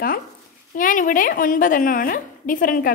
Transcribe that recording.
ഞാനിവിടെ 9 എണ്ണമാണ് ഡിഫറെൻറ്റ്.